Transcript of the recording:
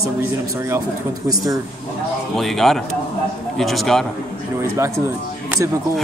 Some reason I'm starting off with Twin Twister. Well, you gotta. You just gotta. Anyways, back to the typical.